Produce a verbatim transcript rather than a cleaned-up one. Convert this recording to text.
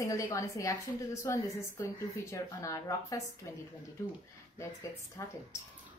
Single take honest reaction to this one. This is going to feature on our Rockfest twenty twenty-two. Let's get started.